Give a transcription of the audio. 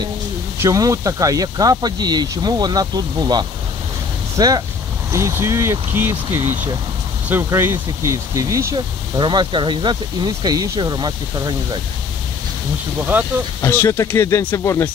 Чому така, яка подія і чому вона тут була? Це ініціює Київське віче, Всеукраїнське Київське віче, громадська організація і низка інших громадських організацій. Тому що багато. А що таке День Соборності?